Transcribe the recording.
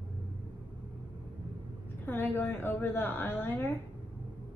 Kind of going over that eyeliner.